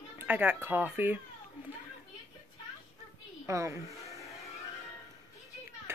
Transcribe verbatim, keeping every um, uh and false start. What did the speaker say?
I got coffee. Um.